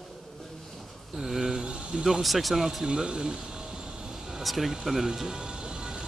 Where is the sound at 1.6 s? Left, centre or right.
Right.